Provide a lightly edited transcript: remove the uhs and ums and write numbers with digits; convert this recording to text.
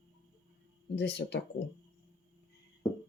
Десь отаку.